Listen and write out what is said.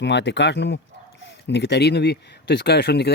Мати кожному нектарінові. Хтось каже, що нектарин.